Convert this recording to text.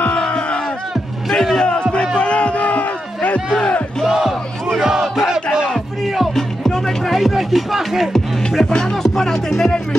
¡Niños, preparados! ¡En 3, 2, 1, ¡tiempo! ¡Frío! ¡No me he traído equipaje! ¡Preparados para atender el